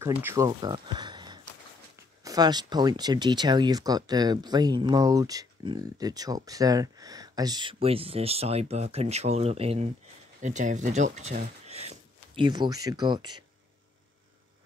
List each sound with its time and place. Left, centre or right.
0.0 s speech: centre